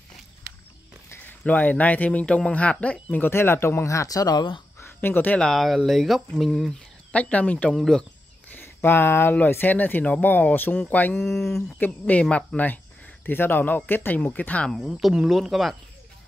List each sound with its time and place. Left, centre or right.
1.4 s speech: left
3.3 s speech: left
4.7 s a sound: left
5.4 s speech: centre
7.1 s speech: centre
7.7 s speech: centre
8.5 s speech: left
11.8 s speech: centre
13.2 s speech: left
14.8 s speech: centre